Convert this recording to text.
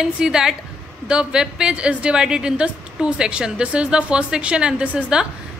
Can see that the web page is divided in the two sections. This is the first section and this is the